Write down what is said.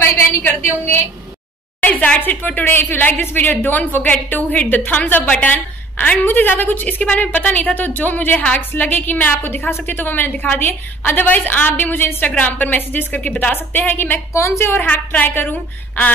भाई बहन ही करते होंगे। Guys, that's it for today. If you like this video, don't forget to hit the thumbs up button. And मुझे ज़्यादा कुछ इसके बारे में पता नहीं था, तो जो मुझे हैक्स लगे कि मैं आपको दिखा सकती तो वो मैंने दिखा दिए। अदरवाइज आप भी मुझे इंस्टाग्राम पर मैसेजेस करके बता सकते हैं कि मैं कौन से और हैक ट्राई करूं।